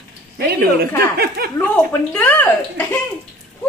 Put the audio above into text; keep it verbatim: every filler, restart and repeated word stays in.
ไม่หลุดค่ะ ลูกมันดื้อ